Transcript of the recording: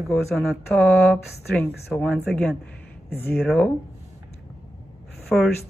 Goes on a top string. So once again, 0, first